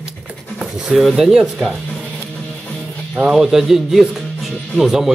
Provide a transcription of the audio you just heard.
Из Северодонецка. А вот один диск, ну, за мой.